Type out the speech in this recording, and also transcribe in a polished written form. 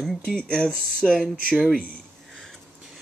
20th century.